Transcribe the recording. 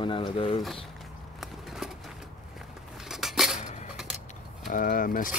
Out of those.